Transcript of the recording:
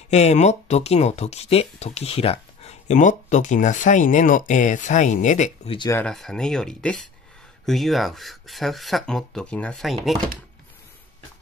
もっときの時で時平。もっときなさいねの、さいねで藤原実頼です。冬はふさふさもっときなさいね。